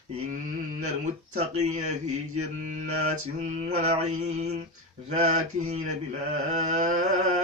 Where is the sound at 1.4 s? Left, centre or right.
Right.